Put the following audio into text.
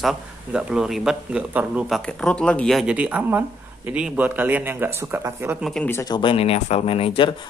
Nggak perlu ribet, nggak perlu pakai root lagi ya, jadi aman. Jadi buat kalian yang nggak suka pakai root mungkin bisa cobain ini ya, File Manager.